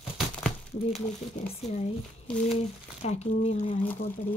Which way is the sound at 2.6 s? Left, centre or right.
Left.